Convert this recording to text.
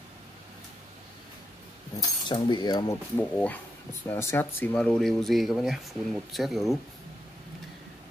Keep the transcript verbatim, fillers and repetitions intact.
Trang bị một bộ set Shimano đê o giê các bác nhé, full một set group.